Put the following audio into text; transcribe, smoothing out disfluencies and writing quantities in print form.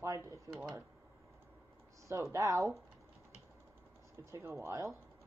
Find it if you want. So now, it's gonna take a while.